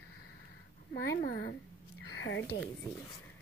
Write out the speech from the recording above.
My mom, her Daisy.